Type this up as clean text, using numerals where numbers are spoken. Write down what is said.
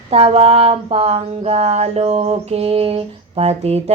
తవాం పాంగాలోకే పతిత.